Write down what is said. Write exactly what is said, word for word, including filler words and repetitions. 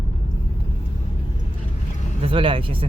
Дозволяючи.